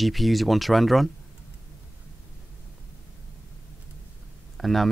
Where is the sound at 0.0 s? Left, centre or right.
Centre.